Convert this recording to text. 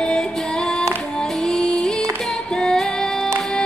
かが言ってた。